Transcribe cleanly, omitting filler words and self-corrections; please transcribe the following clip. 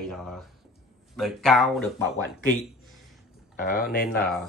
Là đời cao, được bảo quản kỹ. Đó, nên là.